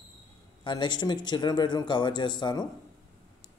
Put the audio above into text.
And next మీకు children bedroom cover చేస్తాను.